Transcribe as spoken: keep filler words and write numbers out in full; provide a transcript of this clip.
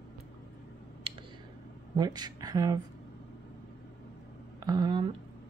which have um,